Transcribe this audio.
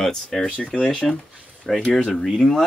It's air circulation. Right here is a reading light.